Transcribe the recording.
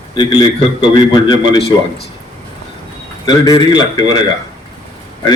एक लेखक, कवी म्हणजे मनीष वाघजी. त्याला डेअरिंग लागते बरं का. आणि